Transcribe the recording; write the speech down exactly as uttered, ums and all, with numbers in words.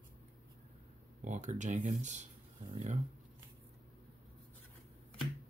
Walker Jenkins. There we go.